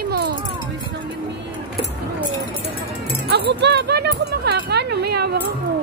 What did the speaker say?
Mo. Ako pa, paano ako makakano? May hawak ako.